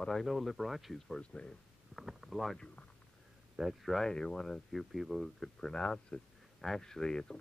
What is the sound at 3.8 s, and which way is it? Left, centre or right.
Speech, centre.